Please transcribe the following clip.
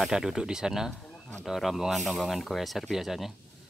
Ada duduk di sana atau rombongan-rombongan goweser biasanya.